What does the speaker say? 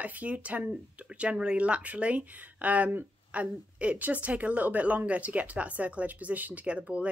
A few tend generally laterally, and it just take a little bit longer to get to that circle edge position to get the ball